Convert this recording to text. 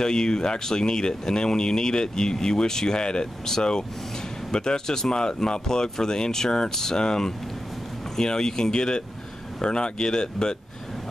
You actually need it, and then when you need it, you wish you had it. So, but that's just my plug for the insurance. You know, you can get it or not get it, but